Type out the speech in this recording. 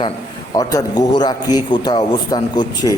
অর্থাৎ গ্রহরা কে কোথায় অবস্থান করছে।